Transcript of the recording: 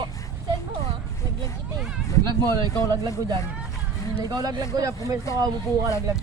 Saan mo ah? Laglag kita eh. Laglag mo, ikaw laglag ko dyan. Ikaw laglag ko dyan, pumesto ka, umupo ka, laglag.